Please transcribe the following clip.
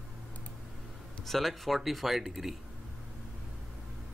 Select 45 degree.